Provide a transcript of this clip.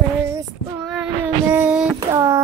First ornament.